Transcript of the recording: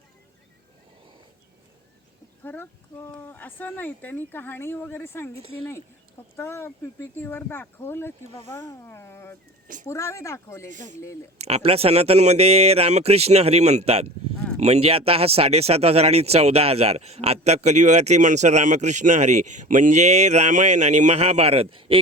फरक असं नाही, त्यांनी कहाणी वगैरे सांगितली नाही, फक्त PPTवर दाखवलं की बाबा पुरावे दाखवले घडलेले. आपल्या सनातनमध्ये रामकृष्ण हरी म्हणतात. म्हणजे आता हा 7,500 आणि 14,000. आत्ता कलियुगातली माणसं रामकृष्ण हरी म्हणजे रामायण आणि महाभारत.